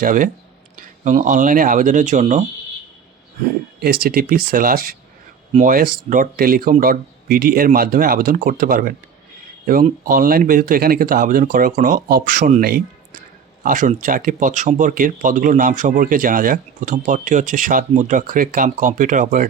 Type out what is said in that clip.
যাবে এবং অনলাইনে আবেদনের জন্য http/moes.telecom.bd এর মাধ্যমে আবেদন করতে পারবেন এবং অনলাইন ব্যতীত এখানে কিন্তু আবেদন করার কোনো অপশন নেই। আসুন চারটি পদ সম্পর্কে, পদগুলোর নাম সম্পর্কে জানা যাক। প্রথম পদটি হচ্ছে 7 মুদ্রাক্ষরিক cum computer operator.